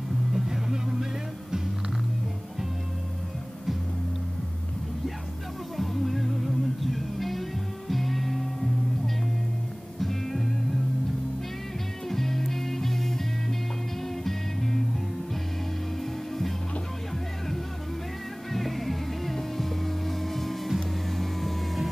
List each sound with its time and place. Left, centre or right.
0.3 s music: centre
5.8 s music: centre
9.9 s music: centre
12.1 s music: centre
18.5 s music: centre